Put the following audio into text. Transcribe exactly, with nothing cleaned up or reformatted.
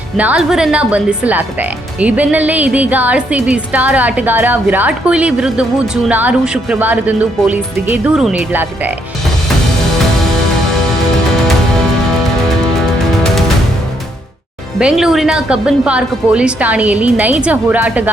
ನಾಲ್ವರನ್ನ ಬಂಧಿಸಲಾಗಿದೆ. ಈ ಬೆನ್ನಲ್ಲೇ ಇದೀಗ ಆರ್ಸಿಬಿ ಸ್ಟಾರ್ ಆಟಗಾರ ವಿರಾಟ್ ಕೊಹ್ಲಿ ವಿರುದ್ಧವೂ ಜೂನ್ ಆರು ಶುಕ್ರವಾರದಂದು ಪೊಲೀಸರಿಗೆ ದೂರು ನೀಡಲಾಗಿದೆ. ಬೆಂಗಳೂರಿನ Cubbon park police ಠಾಣೆಯಲ್ಲಿ ನೈಜ ಹೋರಾಟಗಾರ.